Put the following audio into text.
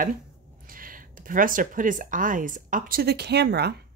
The professor put his eyes up to the camera.